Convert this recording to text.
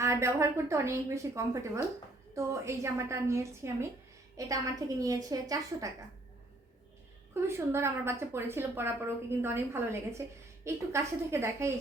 আর ব্যবহার করতে অনেক বেশি কমফোর্টেবল। তো এই জামাটা নিয়েছি আমি, এটা আমার থেকে নিয়েছে 400 টাকা। খুবই সুন্দর, আমার বাচ্চা পরেছিল, পরার পর ওকে কিন্তু অনেক ভালো লেগেছে। একটু কাছে থেকে দেখাই। এই।